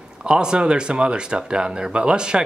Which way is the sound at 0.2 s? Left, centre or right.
Centre.